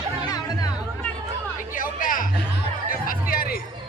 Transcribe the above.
விக்கி அவுட்டா? ஃபர்ஸ்ட் யாரு?